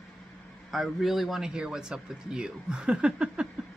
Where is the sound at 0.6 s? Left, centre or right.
Centre.